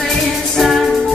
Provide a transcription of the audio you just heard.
Inside.